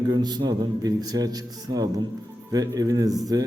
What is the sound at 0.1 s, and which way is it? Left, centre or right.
A man's voice, centre.